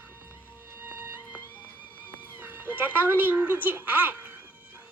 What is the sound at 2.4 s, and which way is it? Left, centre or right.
Speech, right.